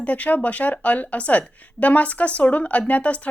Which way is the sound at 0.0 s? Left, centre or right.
Left.